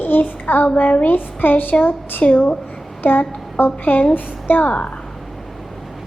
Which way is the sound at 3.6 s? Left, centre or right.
Left.